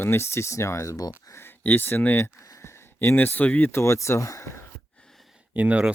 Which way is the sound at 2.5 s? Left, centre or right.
Left.